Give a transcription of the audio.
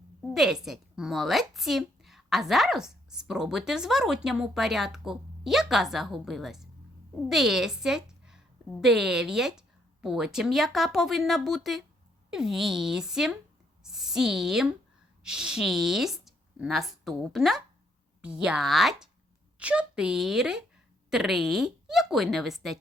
10. Молодці. А зараз спробуйте в зворотньому порядку. Яка загубилась? 10, 9, потім яка повинна бути? 8, 7, 6, наступна 5, 4, 3, якої не вистачає?